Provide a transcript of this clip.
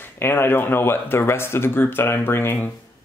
And I don't know what the rest of the group that I'm bringing